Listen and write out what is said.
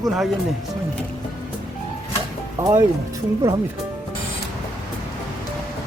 충분하겠네, 손이. 아이고, 충분합니다.